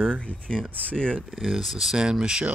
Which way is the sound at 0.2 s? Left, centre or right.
Centre.